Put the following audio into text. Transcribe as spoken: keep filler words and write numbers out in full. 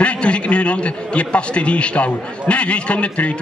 dreitausendneunhundert, die passt in die Stall. neununddreißighundert, dreitausend.